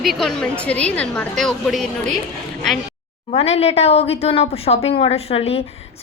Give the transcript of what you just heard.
Corn manchurian ನಾನು ಮರ್ತೇ ಹೋಗ್ಬಿಟ್ಟಿದ್ದೀನಿ ನೋಡಿ. And ತುಂಬಾ ಲೇಟಾಗಿ ಹೋಗಿತ್ತು ನಾವು ಶಾಪಿಂಗ್ ಮಾಡೋಷ್ಟರಲ್ಲಿ.